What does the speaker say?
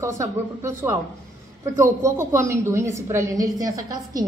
O sabor pro pessoal. Porque o coco com amendoim, esse pralinê, ele tem essa casquinha.